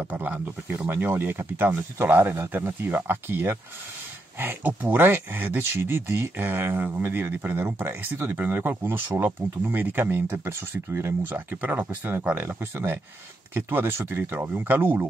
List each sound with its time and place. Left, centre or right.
0.0 s speech: right